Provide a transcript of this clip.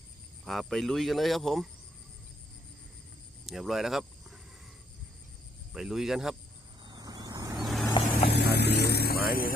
พาไปลุยกันเลยครับผม เรียบร้อยแล้วครับ ไปลุยกันครับ พาตีไม้นี่